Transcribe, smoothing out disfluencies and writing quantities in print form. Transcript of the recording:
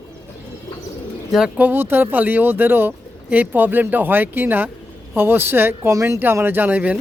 যারা কবুতর পালি ওদেরও এই প্রবলেমটা হয় কি না অবশ্যই কমেন্টে আমরা জানাইবেন।